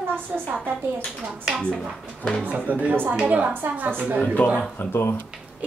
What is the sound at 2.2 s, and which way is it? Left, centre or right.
Speech, centre.